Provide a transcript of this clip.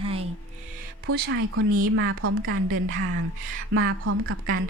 ให้ ผู้ชายคนนี้มาพร้อมการเดินทาง มาพร้อมกับการ